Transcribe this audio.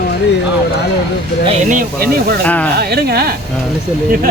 என்னையும் எடுங்க.